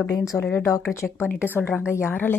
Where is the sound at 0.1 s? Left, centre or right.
Left.